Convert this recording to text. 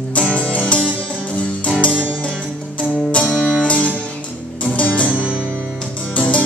(no speech)